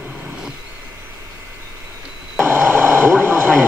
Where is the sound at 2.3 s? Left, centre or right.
Right.